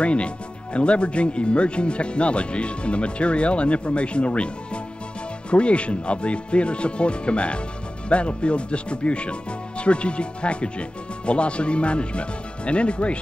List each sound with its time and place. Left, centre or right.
0.0 s speech: left
5.5 s speech: left